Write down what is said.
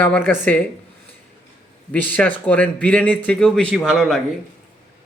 আমার কাছে বিশ্বাস করেন বিরিয়ানির থেকেও বেশি ভালো লাগে।